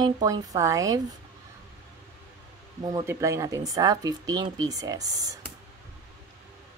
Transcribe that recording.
9.5, mumultiply natin sa 15 pieces.